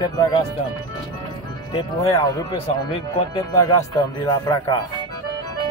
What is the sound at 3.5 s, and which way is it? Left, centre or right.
Speech, centre.